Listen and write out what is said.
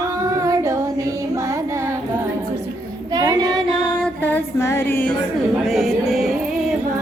ಮಾಡೋ ನೀ ಮನವ, ಗಣನಾಥ ಸ್ಮರಿಸುವೆ ದೇವ.